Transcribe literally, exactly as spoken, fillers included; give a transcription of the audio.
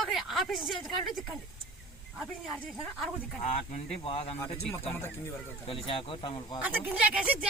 Office చేసిన దిక్కండి, office ఆడ చేసినారు ఆడ కూడా దిక్కండి. ఆటి నుండి బాగా అంతా కింది వరకు. తొలిసాకు, తమలపాకు. అంత గింజకేసి.